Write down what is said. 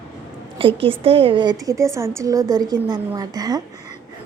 ఎక్కిస్తే వెతికితే సంచుల్లో దొరికిందనమాట.